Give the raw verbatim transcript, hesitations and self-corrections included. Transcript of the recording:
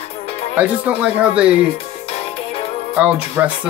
I just don't like how they all dress.